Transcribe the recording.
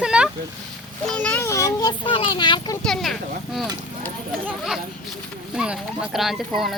నేను ఏం చేస్తానని ఆడుకుంటున్నా. మా క్రాంతి ఫోన్.